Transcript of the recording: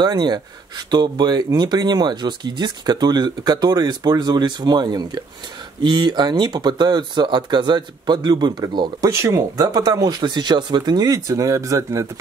Чтобы не принимать жесткие диски, которые использовались в майнинге. И они попытаются отказать под любым предлогом. Почему? Да потому что сейчас вы это не видите, но я обязательно это